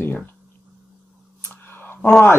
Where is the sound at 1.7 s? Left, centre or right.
Left.